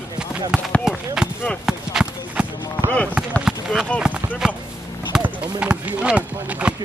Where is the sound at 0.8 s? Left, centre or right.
Centre.